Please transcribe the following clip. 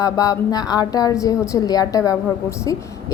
বা আটার যে হচ্ছে লেয়ারটা ব্যবহার করছি।